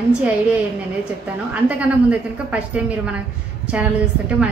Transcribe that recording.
మంచి ఐడియా ఏంది అనేది చెప్తాను. అంతకన్నా ముందు అయితే కనుక ఫస్ట్ టైం మీరు మన ఛానల్ చూస్తుంటే మన